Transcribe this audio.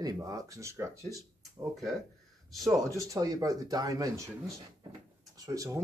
Any marks and scratches. Okay, so I'll just tell you about the dimensions. So it's